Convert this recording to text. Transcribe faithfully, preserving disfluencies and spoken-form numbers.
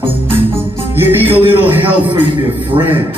You need a little help from your friend.